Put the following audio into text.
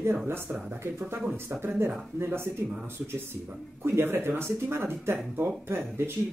La strada che il protagonista prenderà nella settimana successiva. Quindi avrete una settimana di tempo per decidere.